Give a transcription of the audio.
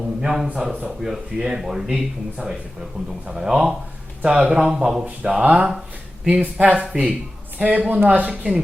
동명사로 썼고요. 뒤에 멀리 동사가 있을 거예요. 본동사가요. 자, 그럼 봐봅시다. Being specific, 세분화시키는.